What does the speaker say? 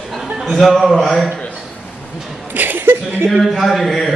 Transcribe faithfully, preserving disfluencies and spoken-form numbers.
Is that all right? So you never dyed your hair?